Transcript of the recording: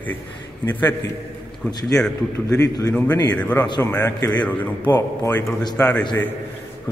In effetti il consigliere ha tutto il diritto di non venire, però insomma è anche vero che non può poi protestare se il